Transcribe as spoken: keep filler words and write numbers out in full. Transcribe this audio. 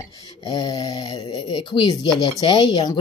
آه كويس ديال اتاي.